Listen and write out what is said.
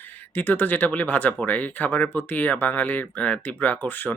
দ্বিতীয়ত যেটা বলি ভাজা পোড়া। এই খাবারের প্রতি বাঙালির তীব্র আকর্ষণ।